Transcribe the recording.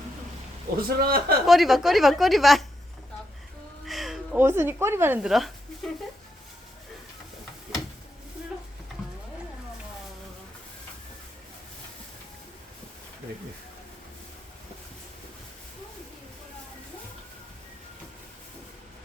오순아. 꼬리 봐, 꼬리 봐, 꼬리 봐. 오순이 꼬리만 흔들어.